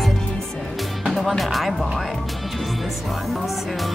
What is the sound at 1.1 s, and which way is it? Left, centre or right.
Speech, centre.